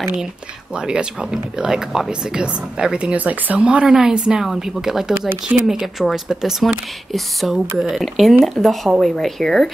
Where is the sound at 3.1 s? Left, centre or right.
Right.